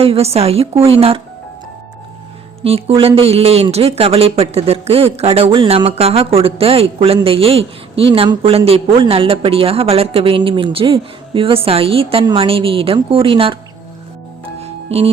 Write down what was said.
விவசாயி கூறினார். நீ குழந்தை இல்லை என்று கவலைப்பட்டதற்கு கடவுள் நமக்காக கொடுத்த இக்குழந்தையை நீ நம் குழந்தை போல் நல்லபடியாக வளர்க்க வேண்டும் என்று விவசாயி தன் மனைவியிடம் கூறினார். இனி.